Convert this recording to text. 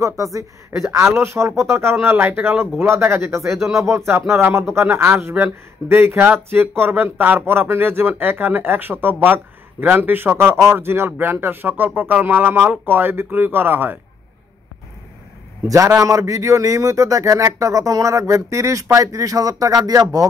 করতেছি, এই যে আলো স্বল্পতার কারণে লাইটের আলো ঘোলা দেখা যেতেছে, এই জন্য বলছে আপনারা আমার দোকানে আসবেন, দেখা চেক করবেন, তারপর আপনি নিয়ে যাবেন। এখানে 100% গ্যারান্টি সকল অরিজিনাল ব্র্যান্ডের সকল প্রকার মালামাল ক্রয় বিক্রয় করা হয়। যারা আমার ভিডিও নিয়মিত দেখেন একটা কথা মনে রাখবেন, 30-35 হাজার টাকা দিয়ে।